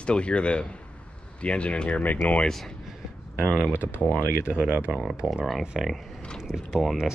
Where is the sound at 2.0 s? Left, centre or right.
Left.